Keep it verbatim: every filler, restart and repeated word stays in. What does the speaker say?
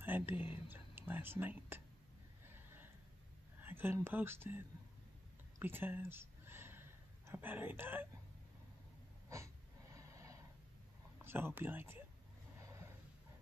I did last night. I couldn't post it because her battery died. So I hope you like it.